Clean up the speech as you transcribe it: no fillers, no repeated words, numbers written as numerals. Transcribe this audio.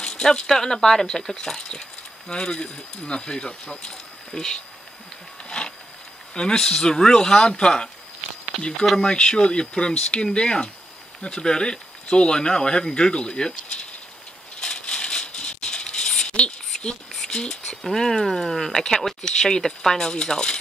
Nope, start on the bottom so it cooks faster. No, it'll get enough heat up top. Yeesh. And this is the real hard part. You've got to make sure that you put them skin down. That's about it. That's all I know. I haven't Googled it yet. Skeet, skeet, skeet. I can't wait to show you the final result.